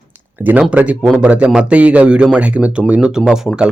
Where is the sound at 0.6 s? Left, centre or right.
Right.